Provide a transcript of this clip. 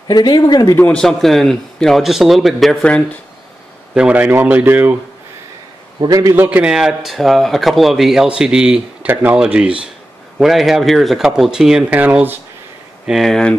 And today we're going to be doing something, just a little bit different than what I normally do. We're going to be looking at a couple of the LCD technologies. What I have here is a couple of TN panels and